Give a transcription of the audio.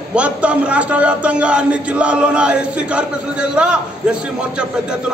మొత్తం రాష్ట్ర వ్యాప్తంగా అన్ని జిల్లాల్లోన ఎస్సీ కార్పొరేషన్ దగ్గర ఎస్సీ మోర్చా పెద్ద ఎత్తున.